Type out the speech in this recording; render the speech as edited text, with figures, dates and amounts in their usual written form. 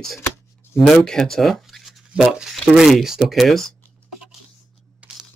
No Keta, but 3 Stockairs.